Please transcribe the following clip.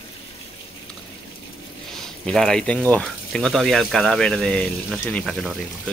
Mirad, ahí tengo todavía el cadáver del... No sé ni para qué lo riego.